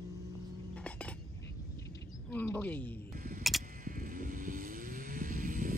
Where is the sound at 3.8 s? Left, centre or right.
Right.